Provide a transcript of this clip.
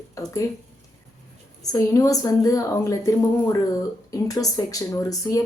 Okay, so universe வந்து அவங்கள திரும்பவும் ஒரு இன்ட்ரோஸ்பெக்ஷன், ஒரு சுய